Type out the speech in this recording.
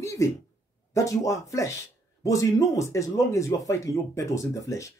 Believing that you are flesh. Because he knows as long as you are fighting your battles in the flesh,